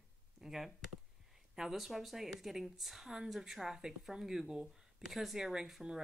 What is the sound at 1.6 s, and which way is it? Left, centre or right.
Speech, centre.